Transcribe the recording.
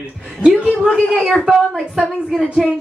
You keep looking at your phone like something's gonna change.